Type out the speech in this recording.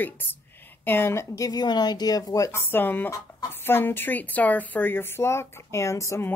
And give you an idea of what some fun treats are for your flock and some